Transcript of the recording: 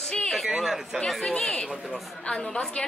きっかけになるチャンネル。逆にバスケや